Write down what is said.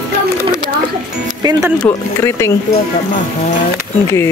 Pinten, Bu, keriting? Itu agak mahal. Nggih.